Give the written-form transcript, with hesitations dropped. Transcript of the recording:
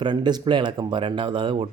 Front display ഇളക്കുമ്പോൾ രണ്ടാമത്, അതായത്.